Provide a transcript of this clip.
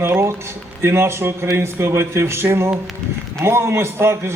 Народ і нашу українську батьківщину. Молимось також.